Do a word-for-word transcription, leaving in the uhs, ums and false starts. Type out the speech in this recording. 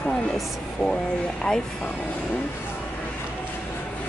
One is for your iPhone.